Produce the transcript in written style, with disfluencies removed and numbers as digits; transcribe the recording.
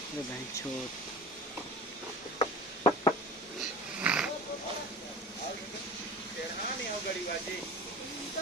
अरे बहन।